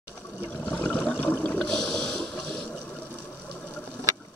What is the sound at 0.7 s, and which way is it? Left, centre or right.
Water, left.